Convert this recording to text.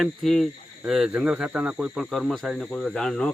ટાઈમથી જંગલ ખાતાના કોઈ પણ કર્મચારીને કોઈ જાણ ન.